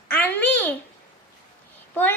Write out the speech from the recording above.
আমি।